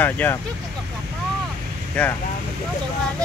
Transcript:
Dạ. Trước cái độc lập đó. Dạ.